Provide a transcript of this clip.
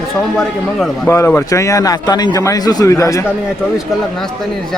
સોમવારે કે મંગળવારે. બરોબર છે. અહીંયા નાસ્તાની ને જમવાની શું સુવિધા છે? નાસ્તાની 24 કલાક નાસ્તાની.